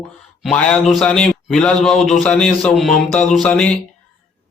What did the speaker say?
माया दुसाने, विलासभाऊ दुसाने, सौ ममता दुसाने.